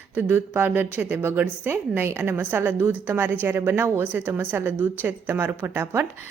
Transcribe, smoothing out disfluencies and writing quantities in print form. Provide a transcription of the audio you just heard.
તો દૂધ પાવડર છે તે બગડશે નહીં અને મસાલા દૂધ તમારે જ્યારે બનાવવું હશે તો મસાલા દૂધ છે તે તમારું ફટાફટ.